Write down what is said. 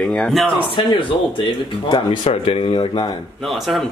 Yet? No. He's 10 years old, David. Come on. Dumb, you started dating when you were like 9. No, I started having.